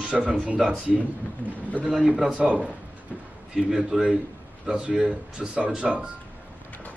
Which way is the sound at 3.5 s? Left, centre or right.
Centre.